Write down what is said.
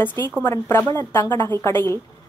ஸ்ரீகுமரன் பிரபல தங்க நகை கடையில்.